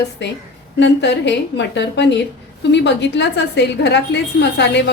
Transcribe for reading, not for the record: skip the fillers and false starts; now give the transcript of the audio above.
असते. नंतर हे मटर पनीर तुम्ही बघितलंच असेल, घरातलेच मसाले.